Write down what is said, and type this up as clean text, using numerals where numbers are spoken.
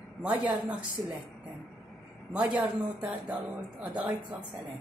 Magyarnak születtem, magyar nótát dalolt a dajka felett.